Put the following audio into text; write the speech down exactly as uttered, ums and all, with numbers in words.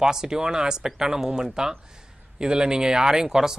பாசிட்டிவான ஆஸ்பெக்டான மூமெண்ட் தான். இதில் நீங்கள் யாரையும் குறை.